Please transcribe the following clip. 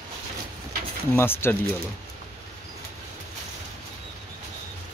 Mustard yellow.